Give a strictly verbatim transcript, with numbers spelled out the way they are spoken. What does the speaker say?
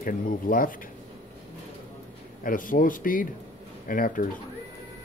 Can move left at a slow speed, and after